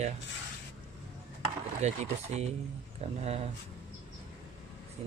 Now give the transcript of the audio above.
Ya, gergaji besi karena.